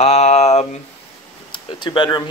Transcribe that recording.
Two bedroom.